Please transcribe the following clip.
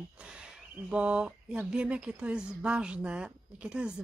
Bo ja wiem, jakie to jest ważne, jakie to jest